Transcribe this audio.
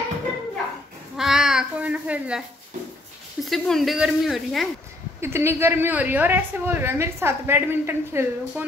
हाँ कोई ना खेल रहा है। इससे बूंदी गर्मी हो रही है, इतनी गर्मी हो रही है और ऐसे बोल रहा है मेरे साथ बैडमिंटन खेल लो। कौन।